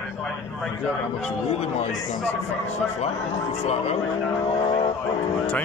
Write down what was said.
Look how much wheelie he's gone so flat, flat out. Time.